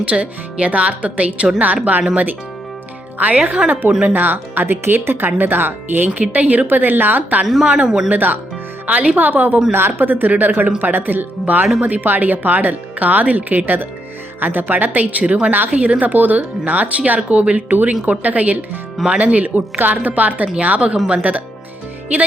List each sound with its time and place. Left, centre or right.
0.1 s speech: right
3.2 s speech: right
6.3 s speech: right
7.4 s speech: centre
8.1 s speech: right
8.9 s speech: right
9.1 s speech: right